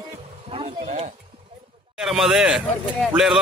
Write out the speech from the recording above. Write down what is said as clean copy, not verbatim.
அது பிள்ளையார்.